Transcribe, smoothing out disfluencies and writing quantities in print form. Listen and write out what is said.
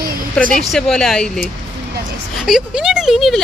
പ്രതീക്ഷിച്ച പോലെ ആയില്ലേ? അയ്യോ, ഇനിയിടില്ല, ഇനിയിടില്ല.